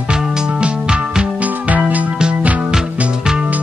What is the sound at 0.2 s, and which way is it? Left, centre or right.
Music, centre.